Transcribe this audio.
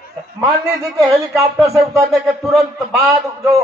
माननीय जी के हेलीकॉप्टर से उतरने के तुरंत बाद जो।